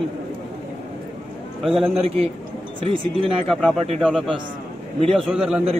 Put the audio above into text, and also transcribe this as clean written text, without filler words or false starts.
ప్రజలందరికీ శ్రీ సిద్ధి Vinayaka property developers media సోదరులందరికీ.